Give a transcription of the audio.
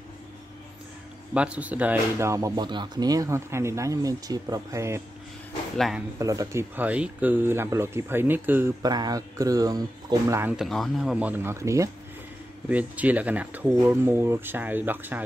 បាទសួស្តីដល់បងប្អូនទាំងអស់គ្នាក្នុងថ្ងៃនេះដែរខ្ញុំមានជាប្រភេទឡានផលិតអគ្គិភ័យគឺឡានផលិតអគ្គិភ័យនេះគឺប្រើគ្រឿងផ្គុំឡើងទាំងអស់ណាបងប្អូនទាំងអស់គ្នាវាជាលក្ខណៈធួលមូលខ្ចៅដោះខ្ចៅ។